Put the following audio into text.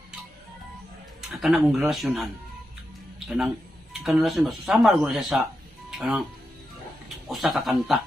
Kanang kong relasyonan. Kanang relasyon ba susama ra siya sa kanang usa ka kanta.